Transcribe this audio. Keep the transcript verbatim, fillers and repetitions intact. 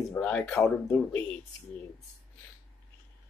but I call them the Redskins.